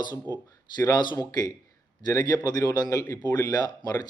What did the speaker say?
ഷിറാസുമൊക്കെ ജനകീയ പ്രതിരോധങ്ങൾ ഇപ്പോഴില്ല. മറിച്ച്.